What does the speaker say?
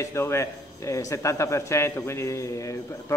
dove 70%, quindi